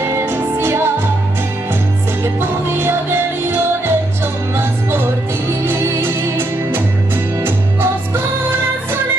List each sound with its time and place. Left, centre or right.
0.2 s music: right
2.2 s music: right
5.7 s music: right